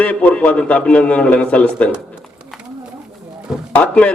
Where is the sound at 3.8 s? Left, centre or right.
Left.